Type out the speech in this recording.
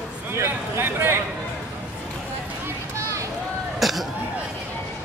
Нет.